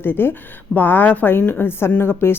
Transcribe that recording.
ಭಾಳ ಫೈನ್ ಸಣ್ಣಗೆ ಪೇಸ್ಟ್.